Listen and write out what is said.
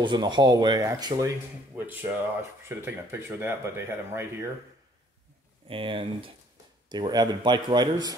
In the hallway, actually, which I should have taken a picture of that, but they had them right here. And they were avid bike riders.